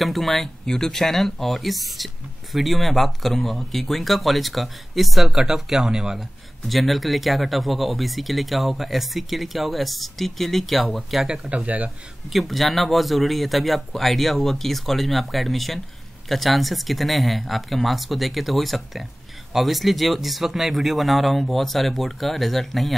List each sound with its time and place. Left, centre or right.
0.0 s speech: centre
6.6 s speech: centre
11.2 s speech: centre
11.5 s speech: right
12.3 s speech: centre